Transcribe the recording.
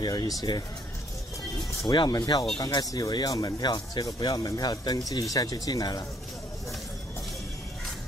有一些不要门票，我刚开始以为要门票，结果不要门票，登记一下就进来了。